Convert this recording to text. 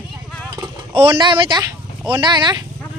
โอนได้ไหมจ๊ะ โอนได้นะ